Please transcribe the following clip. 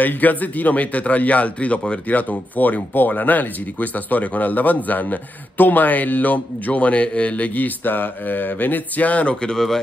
Il Gazzettino mette tra gli altri, dopo aver tirato fuori un po' l'analisi di questa storia con Alda Vanzan, Tomaello, giovane leghista veneziano che doveva